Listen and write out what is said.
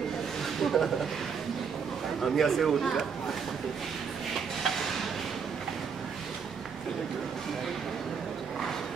आम्ही असे होत का?